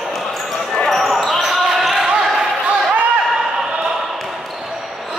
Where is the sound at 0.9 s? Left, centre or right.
Centre.